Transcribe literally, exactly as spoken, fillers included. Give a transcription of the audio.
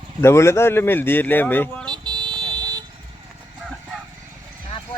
Double લેતા એટલે મેલ દી એટલે એમ ભાઈ.